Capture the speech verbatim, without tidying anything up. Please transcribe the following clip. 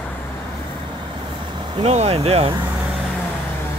You're not laying down.